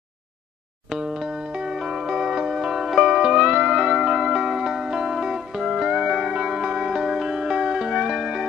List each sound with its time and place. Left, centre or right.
0.9 s music: centre
3.2 s music: centre
3.4 s music: centre